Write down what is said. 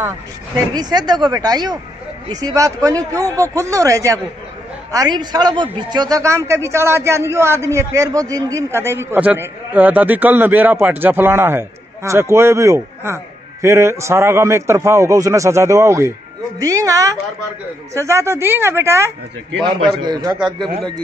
हाँ, फिर भी सेधेगो बेटा यो, इसी बात कोनी, क्यों वो खुल्लो रह जागो। अरे सालो वो बिचो तो गाम के बिचाला जान यो आदमी है, फिर वो जिंदगी में कदे भी। अच्छा दादी, कल न बेरा पाट जा फलाना है, हाँ। चाहे कोई भी हो, हाँ। फिर सारा गाम एक तरफा होगा, उसने सजा दिवाओगे? दींगा, सजा तो दींगा बेटा। अच्छा, बार बार गए आगे भी लगी।